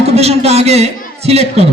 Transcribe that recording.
অকুপেশনটা আগে সিলেক্ট করো।